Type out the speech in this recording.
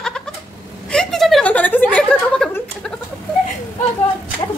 Ti chapira mangkana tusi. Oh God.